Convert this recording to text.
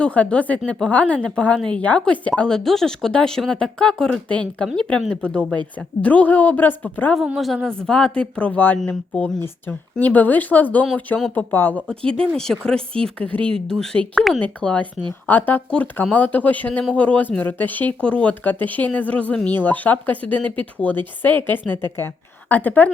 Досить непогана, непоганої якості, але дуже шкода, що вона така коротенька, мені прям не подобається. Другий образ по праву можна назвати провальним повністю. Ніби вийшла з дому в чому попало. От єдине, що кросівки гріють душу, які вони класні. А та куртка, мало того, що не мого розміру, та ще й коротка, та ще й незрозуміла, шапка сюди не підходить, все якесь не таке. А тепер